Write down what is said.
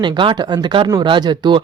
ગાંઠ અંધકારનું રાજ હતું.